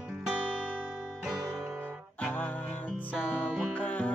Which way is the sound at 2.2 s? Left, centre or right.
Left.